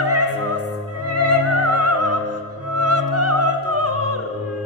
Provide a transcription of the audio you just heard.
(no speech)